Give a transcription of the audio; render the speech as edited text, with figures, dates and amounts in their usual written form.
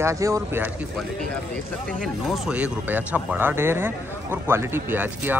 प्याज है और प्याज की क्वालिटी आप देख सकते हैं 901 रुपये। अच्छा बड़ा ढेर है और क्वालिटी प्याज की।